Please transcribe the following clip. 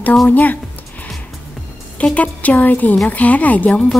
Tô nha. Cái cách chơi thì nó khá là giống với.